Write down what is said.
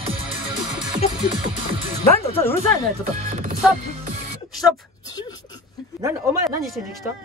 なんでちょっとうるさいね、ちょっと。 Stop stop。なんでお前何しに来た？